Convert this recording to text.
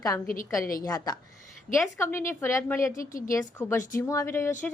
કામગીરી કરી રહ્યા હતા. ગેસ કંપનીને ફરિયાદ મળી હતી કે ગેસ ખૂબ જ ધીમો આવી રહ્યો છે.